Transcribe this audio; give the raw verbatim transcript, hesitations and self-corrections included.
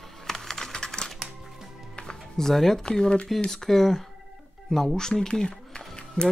Зарядка европейская, наушники.